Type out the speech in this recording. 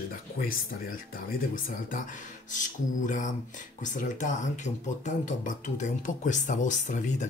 Da questa realtà, vedete questa realtà scura, questa realtà anche un po' tanto abbattuta, è un po' questa vostra vita.